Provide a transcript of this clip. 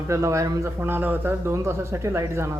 आपल्याला वायरमॅनचा फोन आला होता, 2 तासासाठी लाईट जाणार.